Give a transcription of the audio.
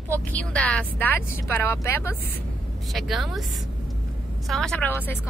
Um pouquinho da cidade de Parauapebas. Chegamos. Só mostrar pra vocês como